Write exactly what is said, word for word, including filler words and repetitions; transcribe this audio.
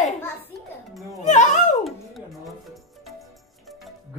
Massinha? Não! Não! Minha nossa.